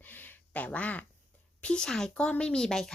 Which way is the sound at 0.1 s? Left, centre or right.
Left.